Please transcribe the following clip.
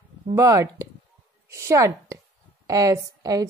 But, shut, S H.